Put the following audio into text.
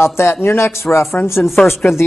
That in your next reference in 1 Corinthians.